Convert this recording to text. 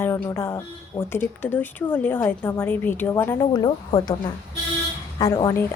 কারণ ওরা অতিরিক্ত দুষ্টু হলে হয়তো আমার এই ভিডিও বানানোগুলো হতো না। আর অনেক।